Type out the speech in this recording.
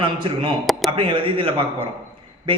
அமைச்சிருக்கணும் அப்படிங்கிறத இதில் பார்க்க போகிறோம்.